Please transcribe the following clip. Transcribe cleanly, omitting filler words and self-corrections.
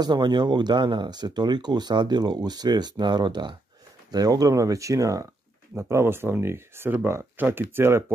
Praznovanje ovog dana se toliko usadilo u svest naroda da je ogromna većina na pravoslavnih Srba, čak i cele.